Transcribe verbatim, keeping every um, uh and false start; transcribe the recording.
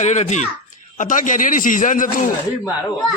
કેરીઓ નથી અત્યારે, કેરીઓની સિઝન હતું. મારો.